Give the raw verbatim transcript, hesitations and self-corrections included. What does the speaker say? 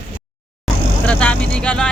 तर आता आम्ही निघालो.